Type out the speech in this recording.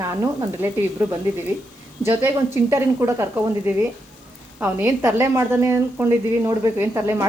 ನಾನು ನನ್ನ ರಿಲೇಟಿವ್ ಇಬ್ಬರು ಬಂದಿದ್ದೀವಿ. ಜೊತೆಗೆ ಒಂದು ಚಿಂಟರಿನ ಕೂಡ ಕರ್ಕೊಬಂದಿದ್ದೀವಿ. ಅವನೇನು ತರಲೆ ಮಾಡ್ತಾನೆ ಅಂದ್ಕೊಂಡಿದ್ದೀವಿ, ನೋಡಬೇಕು ಏನು ತರಲೆ.